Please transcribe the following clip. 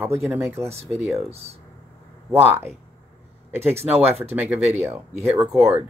Probably going to make less videos. Why? It takes no effort to make a video. You hit record.